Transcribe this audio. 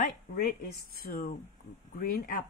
Right, red is to green up.